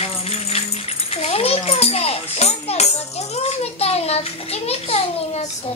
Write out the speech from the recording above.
何これ、なんか化け物みたいな土みたいになってる。